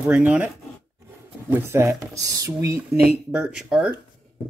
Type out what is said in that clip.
Ring on it with that sweet Nate Birch art.